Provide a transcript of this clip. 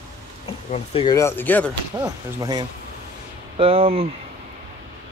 We're going to figure it out together. Oh, there's my hand.